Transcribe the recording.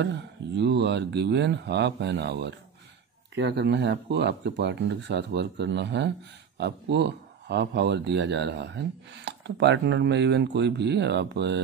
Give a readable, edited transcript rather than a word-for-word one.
You are given half an hour. क्या करना है आपको? आपके पार्टनर के साथ वर्क करना है। आपको हाफ आवर दिया जा रहा है। तो पार्टनर में इवन कोई भी आप।